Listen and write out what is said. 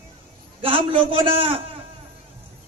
ગામ લોકોના.